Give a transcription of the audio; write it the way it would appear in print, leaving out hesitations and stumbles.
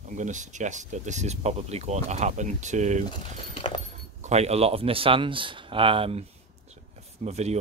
I'm going to suggest that this is probably going to happen to quite a lot of Nissans. If my video